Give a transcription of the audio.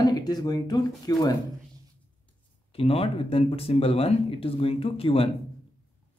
It is going to Q1. T0 with the input symbol 1, it is going to Q1.